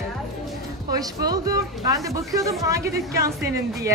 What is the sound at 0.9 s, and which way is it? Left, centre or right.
A woman's voice, centre.